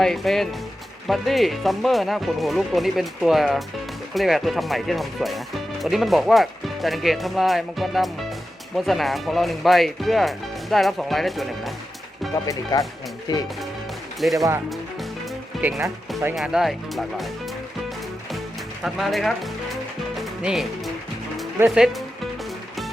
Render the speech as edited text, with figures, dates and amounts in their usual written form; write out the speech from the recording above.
เป็นบัดดี้ซัมเมอร์นะขนหัวลูกตัวนี้เป็นตัวเขาเรียกว่าตัวทำใหม่ที่ทำสวยนะ ตัวนี้มันบอกว่าจ่าย1 gauge ทำลายมังกรดำ บนสนามของเราหนึ่งใบ เพื่อได้รับ2 life และจั่วหนึ่งนะ ก็เป็นอีกการ์ดหนึ่งที่ เรียกได้ว่า เก่งนะ ใช้งานได้หลากหลาย ถัดมาเลยครับ นี่ เรเซต